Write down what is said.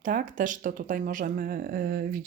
Tak, też to tutaj możemy widzieć.